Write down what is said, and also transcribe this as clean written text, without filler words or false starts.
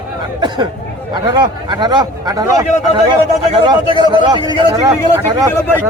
18, 18, 18, 18, 18, 18, 18।